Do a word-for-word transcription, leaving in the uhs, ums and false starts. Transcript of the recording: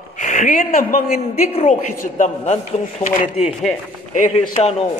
Hrin na mangin dik ro khi chu dam nan tlung thung ani ti he e ri sanu.